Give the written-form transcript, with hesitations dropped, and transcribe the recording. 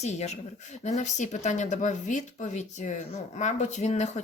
Я ж говорю, не на всі питання давав відповідь. Ну, мабуть, він не хотів.